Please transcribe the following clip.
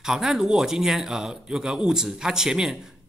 好，那如果我今天有个物质，它前面。